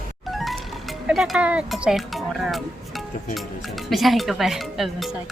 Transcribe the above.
บ๊ายบายค่ะกาแฟของเรา กาแฟหรือชา ไม่ใช่กาแฟ เออใช่